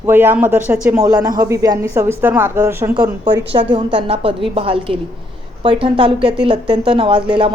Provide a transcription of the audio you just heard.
व या मदरशाचे मौलाना हबीब यांनी सविस्तर मार्गदर्शन करून परीक्षा घेऊन त्यांना पदवी बहाल केली. पैठण तालुक्यातील अत्यंत नवाजलेला.